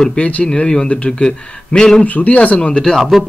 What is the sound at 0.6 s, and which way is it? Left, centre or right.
Speech, centre.